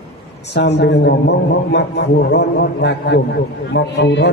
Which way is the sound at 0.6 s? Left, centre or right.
Left.